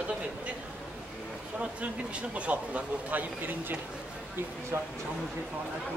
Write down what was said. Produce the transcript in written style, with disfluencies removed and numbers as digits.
Adam etti. Sonra Trıng'ın içini boşalttılar. O Tayyip gelince ilk icraat Çamlıca'yı falan.